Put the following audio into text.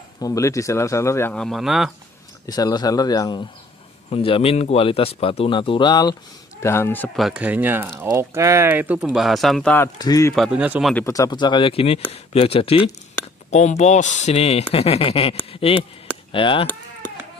Membeli di seller-seller yang amanah, di seller-seller yang menjamin kualitas batu natural dan sebagainya. Oke, itu pembahasan tadi. Batunya cuma dipecah-pecah kayak gini biar jadi kompos ini. Ini ya.